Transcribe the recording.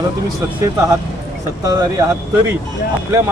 आता तुम्ही सत्तेत आहात, सत्ताधारी आहात, तरी आपल्या.